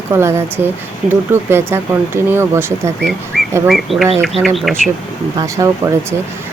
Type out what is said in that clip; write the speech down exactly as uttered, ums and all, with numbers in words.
কলা গাছে দুটো পেঁচা কন্টিনিউ বসে থাকে এবং ওরা এখানে বসে বাসাও করেছে।